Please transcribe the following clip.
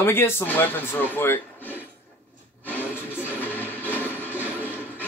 Let me get some weapons real quick. 1, 2, 7.